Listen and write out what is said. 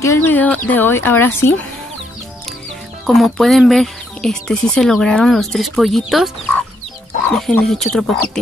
El video de hoy, ahora sí. Como pueden ver, sí se lograron los tres pollitos. Déjenles echo otro poquitín.